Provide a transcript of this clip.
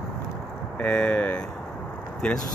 Tiene sus